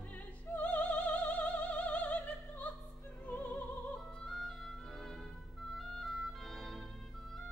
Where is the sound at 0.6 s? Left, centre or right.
Left.